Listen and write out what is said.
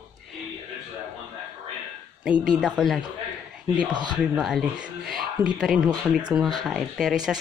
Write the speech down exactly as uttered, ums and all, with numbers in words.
Naibida ko lang. Hindi pa ho kami maalis. Hindi pa rin ho kami kumakain. Pero isa.